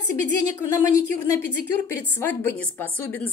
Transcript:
Себе денег на маникюр, на педикюр перед свадьбой не способен.